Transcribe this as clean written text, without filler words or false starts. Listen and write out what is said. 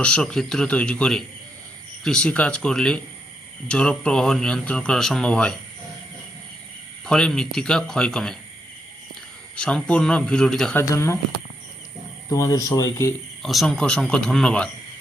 শস্যক্ষেত্র তৈরি করে কৃষিকাজ করলে জলপ্রবাহ নিয়ন্ত্রণ করা সম্ভব হয়, ফলে মৃত্তিকা ক্ষয় কমে। সম্পূর্ণ ভিডিওটি দেখার জন্য তোমাদের সবাইকে অসংখ্য অসংখ্য ধন্যবাদ।